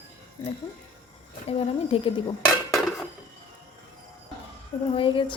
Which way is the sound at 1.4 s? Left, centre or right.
Left.